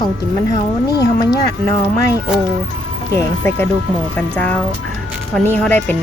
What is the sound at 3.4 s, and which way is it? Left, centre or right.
Speech, centre.